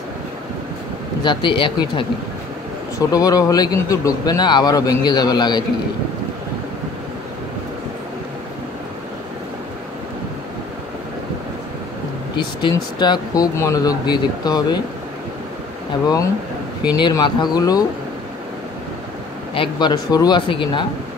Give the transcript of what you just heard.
যাতে একই থাকে। ছোট বড় হলে কিন্তু ঢুকবে না, আবারও ভেঙে যাবে লাগাইতে গিয়ে। ডিস্টেন্সটা খুব মনোযোগ দিয়ে দেখতে হবে এবং ফিনের মাথাগুলো একবারে সরু আছে কিনা।